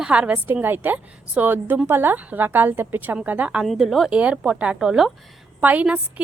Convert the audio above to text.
harvesting అయితే so దుంపల రకాలు తెప్పించాం కదా, అందులో ఎయిర్ పొటాటోలో పైన